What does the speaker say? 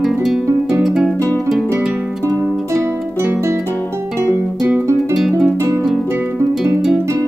(no speech)